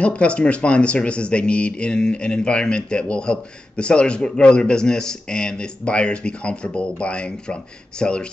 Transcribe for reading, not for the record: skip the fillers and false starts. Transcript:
Help customers find the services they need in an environment that will help the sellers grow their business and the buyers be comfortable buying from sellers.